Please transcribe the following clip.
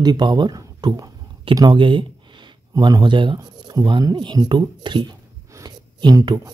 The power 2 कितना हो गया ये 1 हो जाएगा, 1 इंटू 3 इंटू।